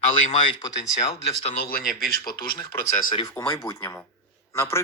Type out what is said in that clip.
Але й мають потенціал для встановлення більш потужних процесорів у майбутньому. Наприклад,